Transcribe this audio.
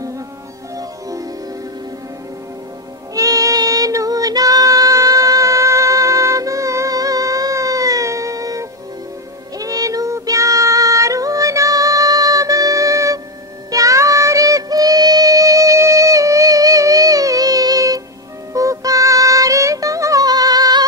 એનું નામ, એનું પ્યારું નામ પ્યારથી પુકારતા.